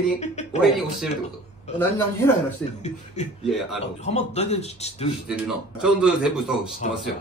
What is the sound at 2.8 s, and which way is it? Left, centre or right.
Speech, centre.